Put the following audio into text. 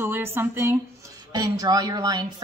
Or something, and draw your line.